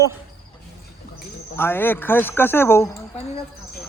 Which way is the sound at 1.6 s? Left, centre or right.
Centre.